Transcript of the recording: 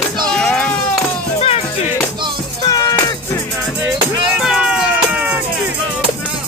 Fix it! Fix it! Fix it!